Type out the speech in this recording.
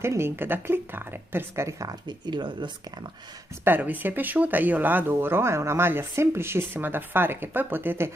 Il link da cliccare per scaricarvi lo schema. Spero vi sia piaciuta, io la adoro, è una maglia semplicissima da fare che poi potete